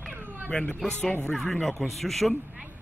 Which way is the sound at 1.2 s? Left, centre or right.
Centre.